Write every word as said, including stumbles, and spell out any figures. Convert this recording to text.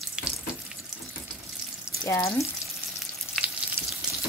Yan.